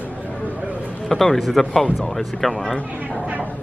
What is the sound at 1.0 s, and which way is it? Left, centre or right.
A man's voice, centre.